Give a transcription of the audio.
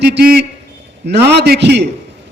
না দেখিয়ে।